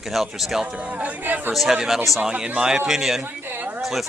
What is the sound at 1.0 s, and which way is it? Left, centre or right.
Speech, right.